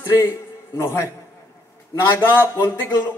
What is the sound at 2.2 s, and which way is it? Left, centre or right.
Music, left.